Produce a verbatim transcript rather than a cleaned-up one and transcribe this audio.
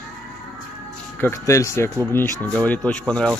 Коктейль себе клубничный, говорит, очень понравился.